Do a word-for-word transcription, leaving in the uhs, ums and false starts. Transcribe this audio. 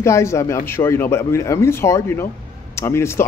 Guys, I mean, I'm sure, you know, but I mean, I mean, it's hard, you know. I mean, it's still.